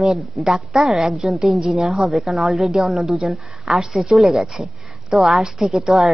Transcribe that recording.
মেয়ে ডাক্তার, একজন তো ইঞ্জিনিয়ার হবে, কারণ অলরেডি অন্য দুজন আর্টসে চলে গেছে, তো আর্টস থেকে তো আর।